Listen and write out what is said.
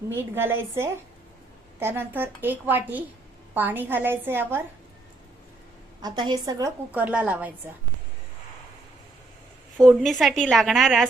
मीठ घालायचे, त्यानंतर एक वाटी पाणी घालायचं यावर. आता हे सगळं कुकरला लावायचं. फोडणीसाठी लागणारा.